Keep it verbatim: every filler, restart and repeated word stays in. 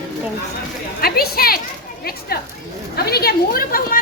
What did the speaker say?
Abhishek next. ಅವನಿಗೆ ಮೂರು ಬಹುಮಾನ.